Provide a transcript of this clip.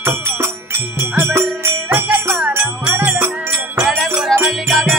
அவர் வெங்கை மரம் மனதன. குறவள்ளிக்காக.